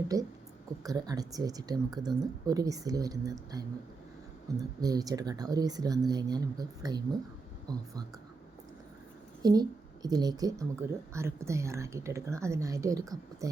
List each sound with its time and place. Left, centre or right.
0.1 s speech: centre
4.8 s speech: centre
9.4 s speech: centre